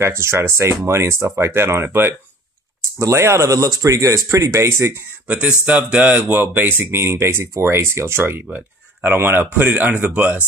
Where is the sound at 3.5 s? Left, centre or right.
Right.